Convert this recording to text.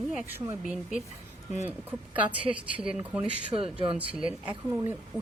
একসময় বিএনপির খুব কাছের ছিলেন, ঘনিষ্ঠজন ছিলেন। এখন উনি